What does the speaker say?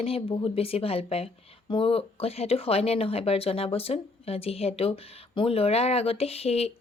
বহুত বেছি ভাল পায়। মোৰ কথাটো হয়নে নহয় বাৰু জনাবচোন, যিহেতু মোৰ ল'ৰাৰ আগতে সেই।